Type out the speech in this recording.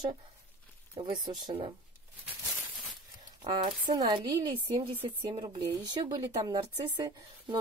Высушена. А цена лилий 77 рублей. Еще были там нарциссы, но